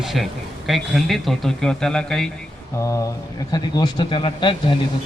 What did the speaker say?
विषय काही खंडित होतो किंवा त्याला काही एखादी गोष्ट त्याला टच झाली तर.